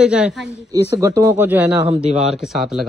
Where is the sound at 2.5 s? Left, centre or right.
Centre.